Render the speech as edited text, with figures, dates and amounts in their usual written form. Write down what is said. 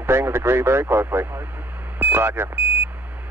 Things agree very closely. Roger.